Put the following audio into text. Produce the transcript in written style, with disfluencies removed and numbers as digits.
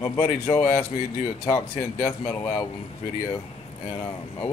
My buddy Joel asked me to do a top 10 death metal album video, and I